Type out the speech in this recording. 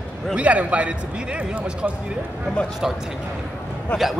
Really? We got invited to be there. You know how much it costs to be there? How much? Start 10K. We got.